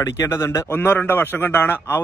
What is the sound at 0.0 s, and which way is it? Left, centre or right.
A man's voice, left.